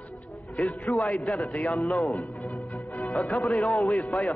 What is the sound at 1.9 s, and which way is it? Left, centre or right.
Speech, centre.